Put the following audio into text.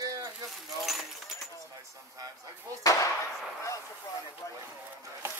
Yeah, yes and no. I mean, it's nice sometimes. Like most of the time, it's the white one.